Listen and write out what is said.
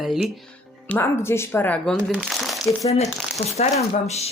Mam gdzieś paragon, więc wszystkie ceny postaram Wam się.